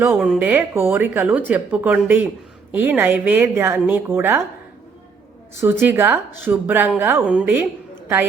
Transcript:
ఉండే కోరికలు చెప్పుకోండి. ఈ నైవేద్యాన్ని కూడా శుచిగా శుభ్రంగా ఉండి.